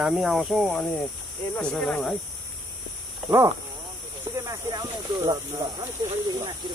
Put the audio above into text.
हामी आउँछौँ अनि त्यसो है। ल। सिधै मासतिर आउनु, त्यो।